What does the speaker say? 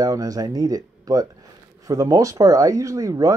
Down as I need it. But for the most part, I usually run.